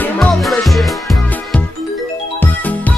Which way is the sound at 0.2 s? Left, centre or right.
Centre.